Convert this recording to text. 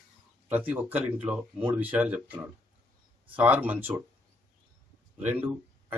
ప్రతి ఒక్కరింట్లో మూడు విషయాలు చెప్తున్నాడు. సార్ మంచోడు, రెండు.